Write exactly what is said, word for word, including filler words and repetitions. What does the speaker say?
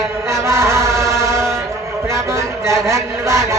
నమః. ప్రముంచ ధన్వన.